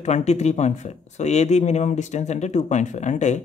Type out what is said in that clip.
23.5. So ఏది minimum distance అంటే 2.5. అంటే.